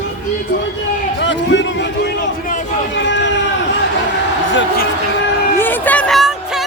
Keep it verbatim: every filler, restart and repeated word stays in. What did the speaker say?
자, 조인호입니다. 조인호 지나가서. 이재명.